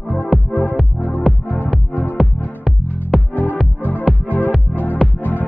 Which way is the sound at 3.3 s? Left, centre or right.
Left.